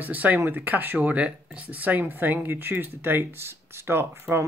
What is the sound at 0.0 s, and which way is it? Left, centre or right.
Speech, right.